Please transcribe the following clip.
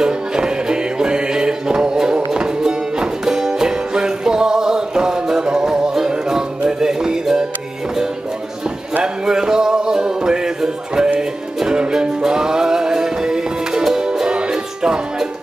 A penny weight more. It was bought on the morn, on the day that he was born, and was always his treasure and pride. But it stopped.